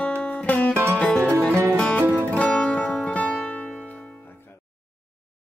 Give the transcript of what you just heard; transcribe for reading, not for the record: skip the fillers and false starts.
(no speech)